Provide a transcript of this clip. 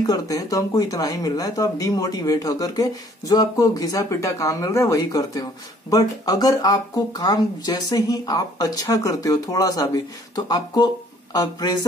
करते हैं तो हमको इतना ही मिल रहा है, तो आप डीमोटिवेट होकर के जो आपको घिसा पिटा काम मिल रहा है वही करते हो। बट अगर आपको काम जैसे ही आप अच्छा करते हो थोड़ा सा भी, तो आपको अप्रेजल।